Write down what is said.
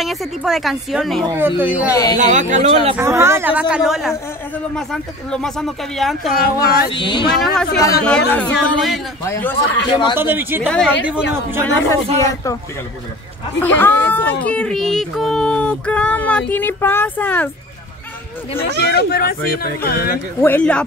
Ese tipo de canciones. La vaca Lola. Ajá, la vaca Lola. Eso es lo más sano que había antes. Ahora. Sí. Bueno, eso sí es cierto. Y un montón de bichitos con audífonos escuchando. Eso es cierto. ¡Ay, qué rico! Cama, tiene pasas. Yo quiero, pero así nomás. Huela.